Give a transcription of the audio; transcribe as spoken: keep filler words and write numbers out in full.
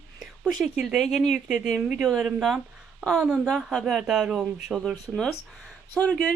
Bu şekilde yeni yüklediğim videolarımdan anında haberdar olmuş olursunuz. Soru